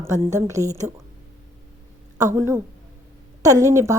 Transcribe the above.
బంధం లేదు. అవును, తల్లిని.